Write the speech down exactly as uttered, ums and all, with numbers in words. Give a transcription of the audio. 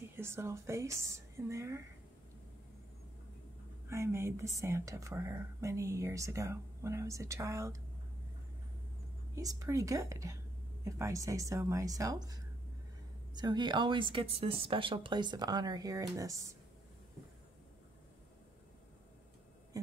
His little face in there. I made the Santa for her many years ago when I was a child. He's pretty good, if I say so myself. So he always gets this special place of honor here in this.